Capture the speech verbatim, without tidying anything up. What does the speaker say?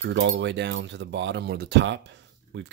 Screwed all the way down to the bottom or the top. We've